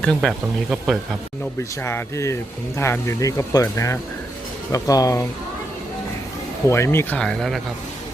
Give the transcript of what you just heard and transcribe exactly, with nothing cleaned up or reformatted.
เครื่องแบบตรงนี้ก็เปิดครับ โนบิชาที่ผมทานอยู่นี่ก็เปิดนะฮะ แล้วก็ หวยมีขายแล้วนะครับ